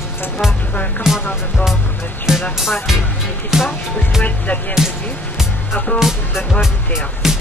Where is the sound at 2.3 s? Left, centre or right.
Centre.